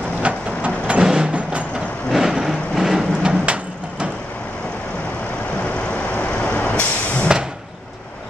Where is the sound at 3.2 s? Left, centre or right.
Centre.